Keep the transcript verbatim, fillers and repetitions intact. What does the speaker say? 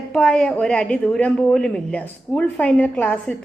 പ്പായ ഒരടി ദൂരം പോലുമില്ല. സ്കൂൾ ഫൈനൽ ക്ലാസ്സിൽ.